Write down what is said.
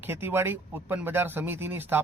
ખેતીવાડી ઉત્પન્ન બજાર સમિતિની સ્થાપના.